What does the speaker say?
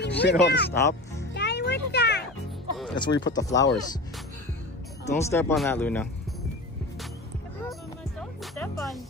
You know how to stop. Daddy, what's that? That's where you put the flowers. Don't step on that, Luna. Come here, Mama. Don't step on.